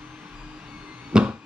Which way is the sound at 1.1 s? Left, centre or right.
Right.